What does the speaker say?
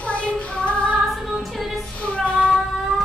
Quite impossible to describe.